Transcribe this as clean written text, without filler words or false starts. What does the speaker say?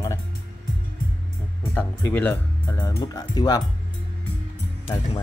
Này, tầng JBL là mút tiêu âm. Đây.